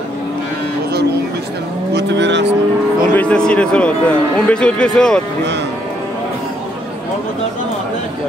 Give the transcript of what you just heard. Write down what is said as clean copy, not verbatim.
Bozor 15 dan o'tib berasizmi? 15 dan siyla so'rayapti. 15 dan o'tib so'rayapti.